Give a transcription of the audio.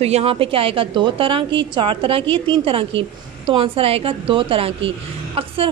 तो यहाँ पे क्या आएगा? दो तरह की, चार तरह की, तीन तरह की। तो आंसर आएगा दो तरह की। अक्सर।